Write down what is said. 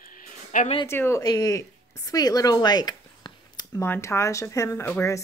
I'm gonna do a sweet little like montage of him over his